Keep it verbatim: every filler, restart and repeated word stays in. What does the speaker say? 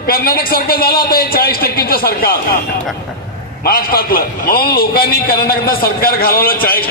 कर्नाटक सारखं झालं आता हे चाळीस टक्केचं सरकार महाराष्ट्रातलं. म्हणून लोकांनी कर्नाटकातलं सरकार घालवलं चाळीस.